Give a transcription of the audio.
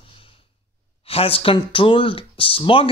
Has controlled smog.